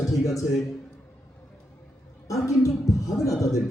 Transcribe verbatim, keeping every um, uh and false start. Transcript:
ঠিক আছে, আর কিন্তু ভাবে না তাদের।